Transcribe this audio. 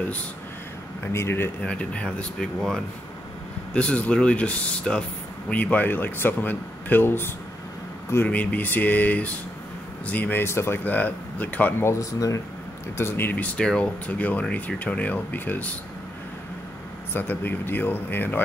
I needed it and I didn't have this big one. This is literally just stuff when you buy like supplement pills, glutamine, BCAAs, ZMA, stuff like that. The cotton balls that's in there, it doesn't need to be sterile to go underneath your toenail because it's not that big of a deal. And I